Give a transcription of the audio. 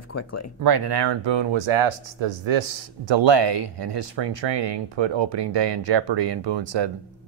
Quickly. Right, and Aaron Boone was asked, does this delay in his spring training put opening day in jeopardy? And Boone said,